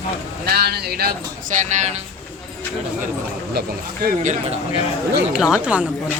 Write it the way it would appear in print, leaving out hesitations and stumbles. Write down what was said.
Cloth வாங்க போகிறோம்.